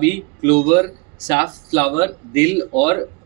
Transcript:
Clover, सैफफ्लावर, दिल और।